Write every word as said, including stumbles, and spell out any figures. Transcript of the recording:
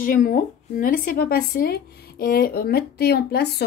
Gémeaux, ne laissez pas passer et mettez en place ce